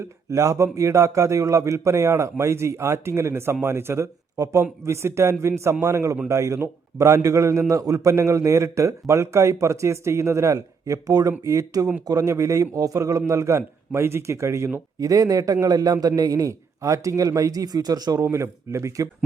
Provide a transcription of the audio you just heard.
ലാഭം ഈടാക്കാതെയുള്ള വിൽപ്പനയാണ് മൈജി ആറ്റിങ്ങലിന് സമ്മാനിച്ചത്. ഒപ്പം visit and win സമ്മാനങ്ങളുമുണ്ടായിരുന്നു. ബ്രാൻഡുകളിൽ നിന്ന് ഉൽപ്പന്നങ്ങൾ നേരിട്ട് ബൾക്കായി പർച്ചേസ് ചെയ്യുന്നതിനാൽ എപ്പോഴും ഏറ്റവും കുറഞ്ഞ വിലയും ഓഫറുകളും നൽകാൻ മൈജിക്ക് കഴിയുന്നു. ഇതേ നേട്ടങ്ങളെല്ലാം തന്നെ ഇനി ആറ്റിങ്ങൽ മൈജി ഫ്യൂച്ചർ ഷോറൂമിലും ലഭിക്കും.